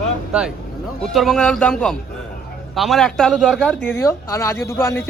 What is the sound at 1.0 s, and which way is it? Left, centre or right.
A man's voice, centre.